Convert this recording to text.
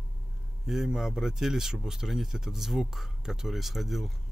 И мы обратились, чтобы устранить этот звук, который исходил.